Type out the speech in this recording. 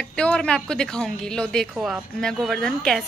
सकते हो और मैं आपको दिखाऊंगी। लो देखो आप, मैं गोवर्धन कैसे।